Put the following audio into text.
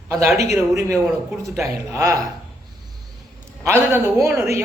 அந்த அடிக்கிற உரிமையை உனக்கு கொடுத்துட்டாங்களா? அதுக்கு அந்த ஓனர்.